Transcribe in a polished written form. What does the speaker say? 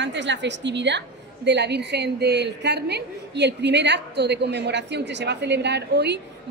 Es la festividad de la Virgen del Carmen y el primer acto de conmemoración que se va a celebrar hoy.